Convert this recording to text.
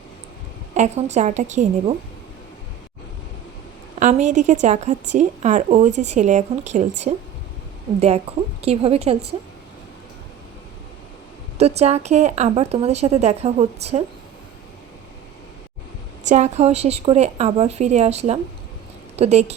এখন চাটা খেয়ে নেব। আমি এদিকে চা খাচ্ছি আর ওই যে ছেলে এখন খেলছে, দেখো কিভাবে খেলছে। তো চা খেয়ে আবার তোমাদের সাথে দেখা হচ্ছে। চা খাওয়া শেষ করে আবার ফিরে আসলাম। তো দেখি।